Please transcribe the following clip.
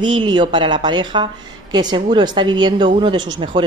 Idilio para la pareja que seguro está viviendo uno de sus mejores.